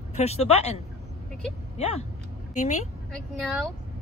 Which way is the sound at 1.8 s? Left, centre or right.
Centre.